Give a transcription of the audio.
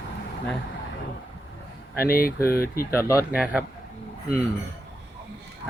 นะ อันนี้คือที่จอดรถนะครับ